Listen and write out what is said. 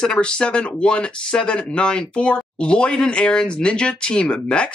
Set number 71794, Lloyd and Aaron's Ninja Team Mech.